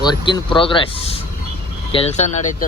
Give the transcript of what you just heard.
Work in progress, ಕೆಲಸ ನಡೀತಿರೋ.